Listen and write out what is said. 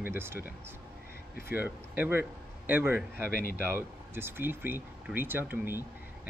With the students. If you ever, ever have any doubt, just feel free to reach out to me.